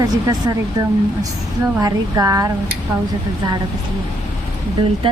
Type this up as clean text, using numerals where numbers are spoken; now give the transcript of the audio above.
त्याची कसर एकदम असलं भारी गार पाऊस येतो, झाडं कसली डोलतात.